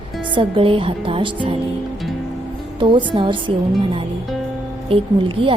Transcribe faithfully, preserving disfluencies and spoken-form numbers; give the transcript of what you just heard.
सगळे हताश झाले. तोच नर्स येऊन म्हणाली, एक मुलगी.